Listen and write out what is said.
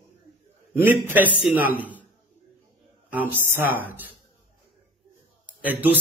Me personally, I'm sad. Edo.